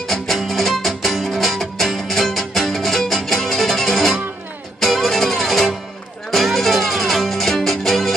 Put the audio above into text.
(no speech)